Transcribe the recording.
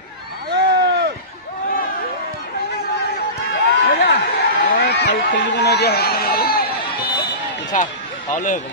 ভাল খেলিব নাই দিয়া, উঠা ফাউলে হৈ গ'ল।